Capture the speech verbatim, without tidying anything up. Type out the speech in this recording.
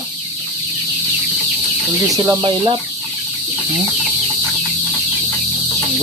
Hindi sila mailap. Hmm?